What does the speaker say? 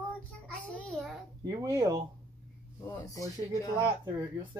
I can't see it. You will. Once you get the light through it, you'll see.